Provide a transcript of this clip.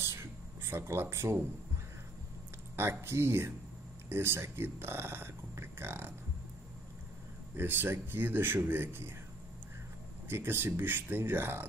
Só colapsou um. Aqui, esse aqui tá complicado. Esse aqui, deixa eu ver aqui. O que que esse bicho tem de errado?